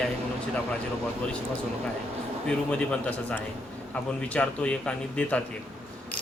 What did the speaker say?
आहे म्हणून सीताफळाच्या रोपात बरीचशी फसवणूक आहे. पेरूमध्ये पण तसंच आहे. आपण विचारतो एक आणि देतात एक.